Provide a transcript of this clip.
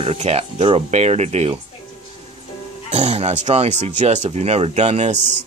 Cap. They're a bear to do. And I strongly suggest if you've never done this,